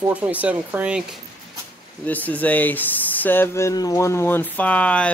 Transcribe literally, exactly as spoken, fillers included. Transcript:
four twenty-seven crank. This is a seven one one five.